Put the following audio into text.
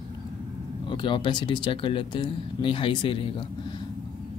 Okay, opacities check कर लेते हैं, नहीं हाई से ही रहेगा।